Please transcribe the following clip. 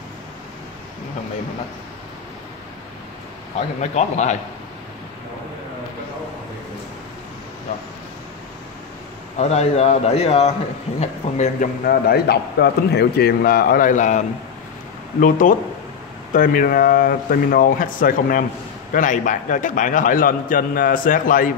Phần mềm nó khỏi cần nói code luôn hả thầy? Rồi. Ở đây là để hiện phần mềm dùng để đọc tín hiệu truyền là ở đây là Bluetooth Terminal HC05. Cái này các bạn có thể lên trên CH Play.